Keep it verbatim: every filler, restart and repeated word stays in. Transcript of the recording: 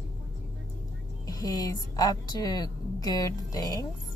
He's up to good things.